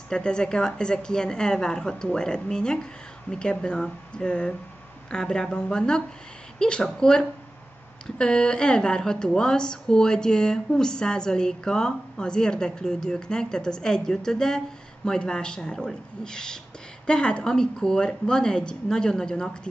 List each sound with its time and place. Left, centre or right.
0.1 s a woman's voice: centre